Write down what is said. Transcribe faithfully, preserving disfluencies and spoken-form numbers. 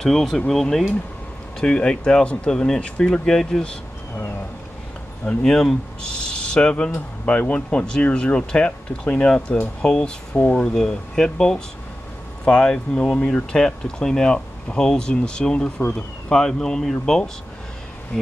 Tools that we'll need: two eight thousandth of an inch feeler gauges, uh, an M seven by one point zero zero tap to clean out the holes for the head bolts, five millimeter tap to clean out the holes in the cylinder for the five millimeter bolts.